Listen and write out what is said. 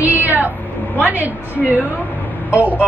We wanted to. Oh,